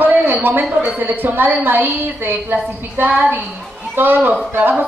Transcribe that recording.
En el momento de seleccionar el maíz, de clasificar y todos los trabajos.